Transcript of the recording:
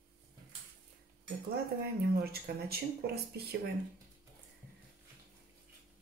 Выкладываем, немножечко начинку распихиваем.